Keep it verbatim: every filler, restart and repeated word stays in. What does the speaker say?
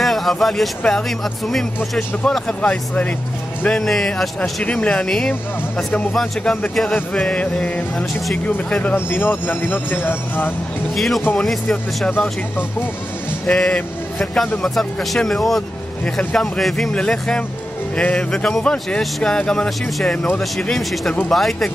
אבל יש פערים עצומים כמו שיש בכל החברה הישראלית בין עשירים לעניים, אז כמובן שגם בקרב אנשים שהגיעו מחבר המדינות, מהמדינות הכאילו קומוניסטיות לשעבר שהתפרקו, חלקם במצב קשה מאוד, חלקם רעבים ללחם, וכמובן שיש גם אנשים שהם מאוד עשירים שהשתלבו בהייטק.